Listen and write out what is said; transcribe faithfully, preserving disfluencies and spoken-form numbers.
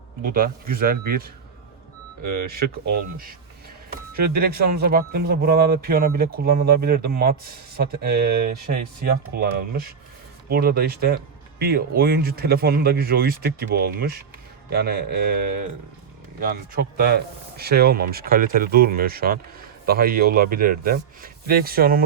Bu da güzel bir e, şık olmuş. Şöyle direksiyonumuza baktığımızda buralarda piyano bile kullanılabilirdi. Mat sat- e, şey siyah kullanılmış. Burada da işte bir oyuncu telefonundaki joystick gibi olmuş. Yani e, yani çok da şey olmamış, kaliteli durmuyor şu an. Daha iyi olabilirdi. Direksiyonumuz